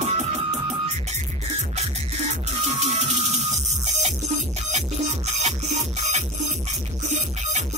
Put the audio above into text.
(no speech)